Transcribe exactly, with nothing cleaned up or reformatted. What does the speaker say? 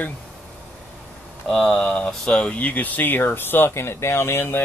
Uh, so you can see her sucking it down in there.